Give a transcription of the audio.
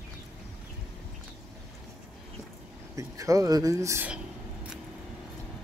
Because